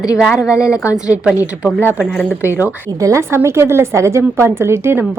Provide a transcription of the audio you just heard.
வேறு வேலையில் கான்சன்ட்ரேட் பண்ணிட்டு இருப்போம்ல, அப்போ நடந்து போயிடும். இதெல்லாம் சமைக்கிறதுல சகஜம்ப்பான்னு சொல்லிட்டு நம்ம.